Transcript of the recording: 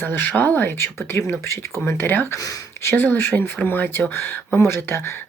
Залишала. Якщо потрібно, пишіть в коментарях. Ще залишу інформацію. Ви можете.